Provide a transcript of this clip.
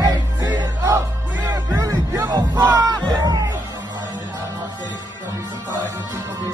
18 up, we ain't really give a fuck.